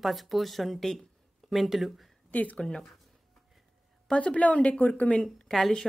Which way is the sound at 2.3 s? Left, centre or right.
Left.